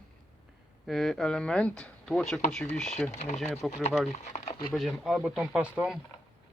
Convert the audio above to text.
Element. Tłoczek oczywiście będziemy pokrywali, jak będziemy albo tą pastą.